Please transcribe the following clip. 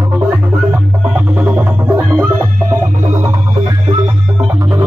(no speech)